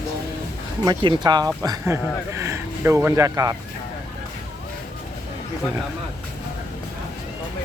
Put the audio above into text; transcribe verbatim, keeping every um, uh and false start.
มากินครับ ดูบรรยากาศ คิดว่าสามารถ